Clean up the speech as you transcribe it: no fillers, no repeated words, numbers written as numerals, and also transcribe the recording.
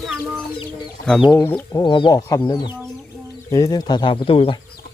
5 โมง 5 โมง โอ้ บ่ออกค่ำได้บ่? เดี๋ยวถามประตูก่อน.